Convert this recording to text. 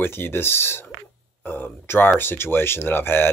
With you this dryer situation that I've had.